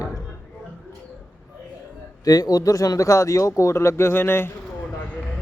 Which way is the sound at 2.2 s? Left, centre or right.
Left.